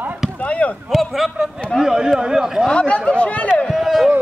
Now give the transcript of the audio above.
Հոп, հրապրատի։ Իա, իա, իա, բան։